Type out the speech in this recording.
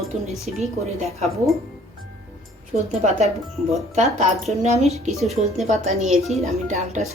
নতুন রেসিপি করে দেখাবো সজনে পাতার ভর্তা। তার জন্য আমি কিছু সজনে পাতা নিয়েছি। আমি ডালটা।